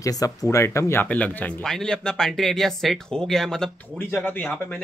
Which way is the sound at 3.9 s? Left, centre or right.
Left.